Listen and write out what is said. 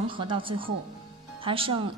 合到最后还剩。